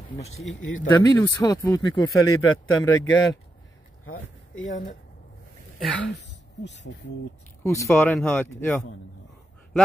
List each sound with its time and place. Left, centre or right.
0.8 s speech: centre
5.8 s speech: centre
6.6 s speech: left
7.6 s speech: centre